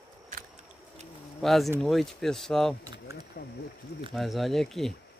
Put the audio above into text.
Quase noite, pessoal. Agora acabou tudo aqui. Mas olha aqui.